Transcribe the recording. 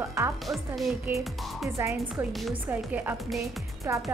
आप उस तरह के डिज़ाइंस को यूज़ करके अपने क्रॉप।